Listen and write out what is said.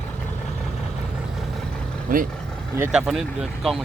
มานี่ อย่าจับฝั่งนี้ เดี๋ยวกล้องมัน